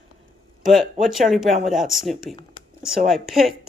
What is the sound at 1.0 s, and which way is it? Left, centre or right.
Speech, centre.